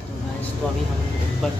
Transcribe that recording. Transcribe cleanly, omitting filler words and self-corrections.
तो गाइस तो अभी हम ऊपर।